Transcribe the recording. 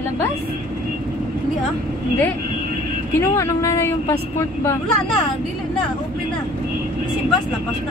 Labas? Hindi ah. Hindi. Kinuha ng nanay yung passport ba? Wala na, dili na, open na. Kasi bus, labas na.